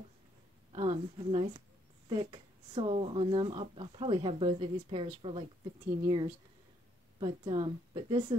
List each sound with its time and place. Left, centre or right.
0.7 s a woman's voice: right